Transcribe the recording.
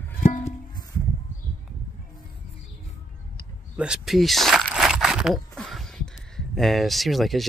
This piece, oh, seems like it's